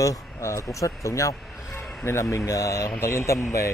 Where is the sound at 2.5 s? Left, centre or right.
Left.